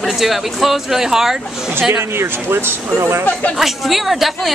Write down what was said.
To do it. We closed really hard. Did you get any of your splits on the last? We were definitely.